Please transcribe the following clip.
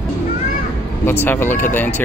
Let's have a look at the interior.